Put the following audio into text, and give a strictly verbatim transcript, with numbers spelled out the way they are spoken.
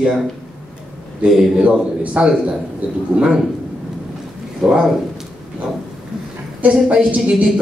De, ¿de dónde? De Salta, de Tucumán, probable, ¿no? Ese país chiquitito.